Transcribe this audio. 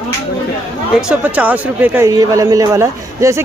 150 रुपये का ये वाला मिलने वाला है। जैसे।